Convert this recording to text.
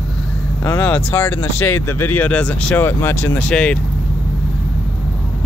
I don't know, it's hard in the shade. The video doesn't show it much in the shade.